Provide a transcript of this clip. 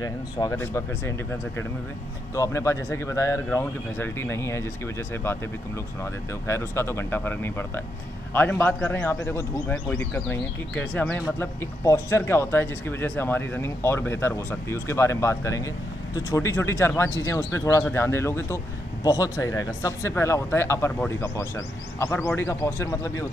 जय हिंद, स्वागत है एक बार फिर से Indian defence academy में। तो अपने पास जैसे कि बताया यार, ग्राउंड की फैसिलिटी नहीं है, जिसकी वजह से बातें भी तुम लोग सुना देते हो। खैर उसका तो घंटा फ़र्क नहीं पड़ता है। आज हम बात कर रहे हैं, यहाँ पे देखो धूप है, कोई दिक्कत नहीं है, कि कैसे हमें मतलब एक पॉस्चर क्या होता है जिसकी वजह से हमारी रनिंग और बेहतर हो सकती है, उसके बारे में बात करेंगे। तो छोटी छोटी 4-5 चीज़ें उस पर थोड़ा सा ध्यान दे लोगे तो बहुत सही रहेगा। सबसे पहला होता है अपर बॉडी का posture. Upper body का पॉस्चर मतलब ये होता